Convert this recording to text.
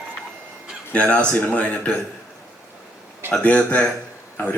ഞാൻ ആ സിനിമ കഴിഞ്ഞിട്ട് അദ്ദേഹത്തെ അവർ.